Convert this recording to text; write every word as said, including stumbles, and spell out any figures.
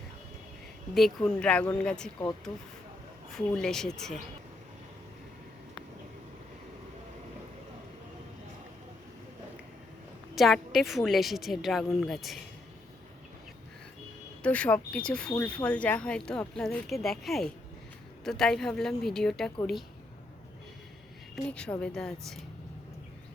দেখুন ড্রাগন গাছে কত ফুল এসেছে। চারটে ফুল এসেছে ড্রাগন গাছে। তো সব কিছু ফুল ফল যা হয় তো আপনাদেরকে দেখাই, তো তাই ভাবলাম ভিডিওটা করি। অনেক সবেদা আছে।